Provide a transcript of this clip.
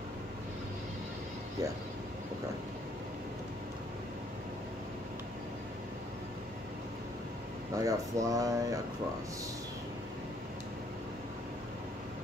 Yeah. Okay. Now I got to fly across.